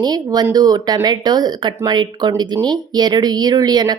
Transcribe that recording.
ಒಂದು tomato cut ಮಾಡಿ ಇಟ್ಕೊಂಡಿದ್ದೀನಿ. 2 ಈರುಳ್ಳಿಯನ್ನು.